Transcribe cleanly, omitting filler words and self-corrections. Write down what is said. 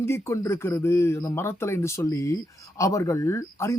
கொண்டிருக்கிறது அந்த மரத்தில் என்று சொல்லி அவர்கள் அறிந்து.